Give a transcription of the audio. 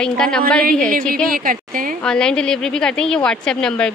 इनका नंबर भी है, ठीक है, ये करते हैं, ऑनलाइन डिलीवरी भी करते हैं। ये व्हाट्सएप नंबर।